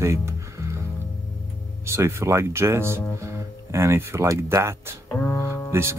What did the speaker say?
Tape. So if you like jazz and if you like that, this is